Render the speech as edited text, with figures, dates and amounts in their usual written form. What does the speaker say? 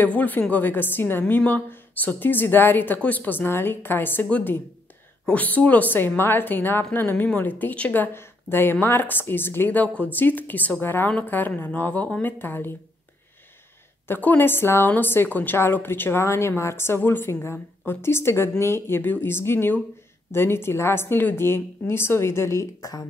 Wulfingovega sina mimo, so ti zidarji takoj spoznali, kaj se godi. Vsulo se je malte in apna na mimoletečega, da je Marx izgledal kot zid, ki so ga ravnokar na novo ometali. Tako neslavno se je končalo pričevanje Marxa Wulfinga. Od tistega dne je bil izginil, da niti lastni ljudje niso vedeli, kam.